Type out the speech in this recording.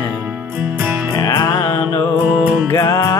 I know God.